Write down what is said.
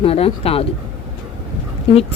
కాదు.